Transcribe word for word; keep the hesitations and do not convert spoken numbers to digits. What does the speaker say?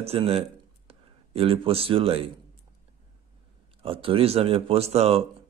Ili po Svileji. A turizam je postao.